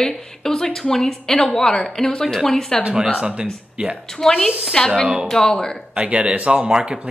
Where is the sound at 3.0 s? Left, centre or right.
Right.